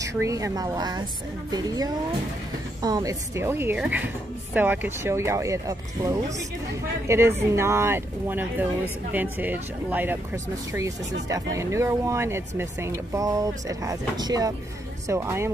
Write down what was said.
Tree in my last video. It's still here, so I could show y'all it up close. It is not one of those vintage light up Christmas trees. This is definitely a newer one. It's missing bulbs. It has a chip. So I am